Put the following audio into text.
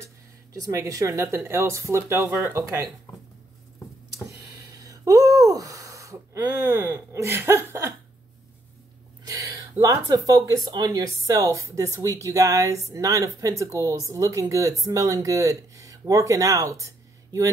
Just making sure nothing else flipped over. Okay. Ooh. Lots of focus on yourself this week, you guys. Nine of Pentacles, looking good, smelling good, working out. You